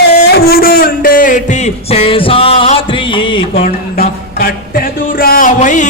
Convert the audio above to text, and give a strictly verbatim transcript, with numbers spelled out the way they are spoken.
దేవుడుండేటి శేషాద్రి ఈ కొండ కట్టెదురావై.